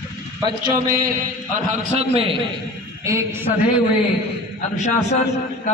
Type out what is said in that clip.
बच्चों में और हम सब में एक सधे हुए अनुशासन का।